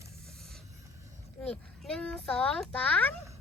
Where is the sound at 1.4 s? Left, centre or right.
Centre.